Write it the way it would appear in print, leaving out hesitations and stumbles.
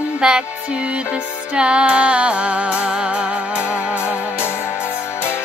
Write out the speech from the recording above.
Back to the start.